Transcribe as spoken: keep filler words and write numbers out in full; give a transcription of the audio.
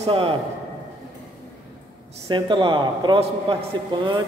Sabe. Senta lá. Próximo participante.